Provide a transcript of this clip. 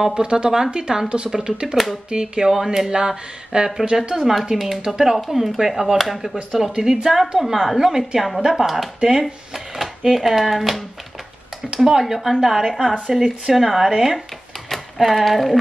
Ho portato avanti tanto soprattutto i prodotti che ho nel progetto smaltimento, però comunque a volte anche questo l'ho utilizzato, ma lo mettiamo da parte e voglio andare a selezionare.